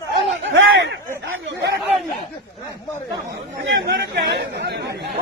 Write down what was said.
ஏய், மிரட்டுற நீ? என்ன மிரட்டுற?